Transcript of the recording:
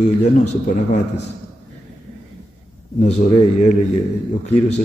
Ιουλιανός ο Παραβάτης. Ναζωραίοι έλεγε, ο κλήρος.